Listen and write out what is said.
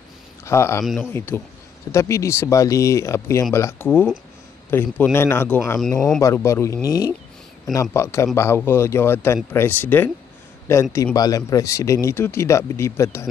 Hak UMNO itu. Tetapi di sebalik apa yang berlaku, Perhimpunan Agung UMNO baru-baru ini menampakkan bahawa jawatan presiden dan timbalan presiden itu tidak.